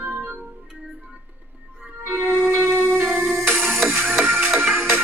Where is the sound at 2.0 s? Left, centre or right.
Right.